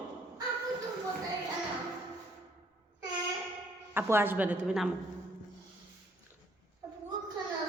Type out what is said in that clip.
আপু আসবে না, তুমি নামো।